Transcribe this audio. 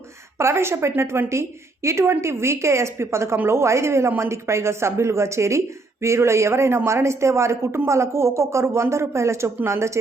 ప్రవేశపెట్టినటువంటి ఇటువంటి VKSP పథకంలో 5,000 మందికి పైగా సభ్యులుగా చేరి వీరిలో ఎవరైనా మరణిస్తే వారి కుటుంబాలకు ఒక్కొక్కరు 100 రూపాయల చొప్పున.